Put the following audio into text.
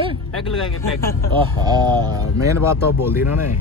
Peg लगाएंगे, peg. आहा, main बात तो बोल दी इन्होंने।